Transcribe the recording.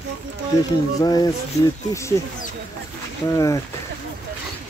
Техник Заяц 2000. Так.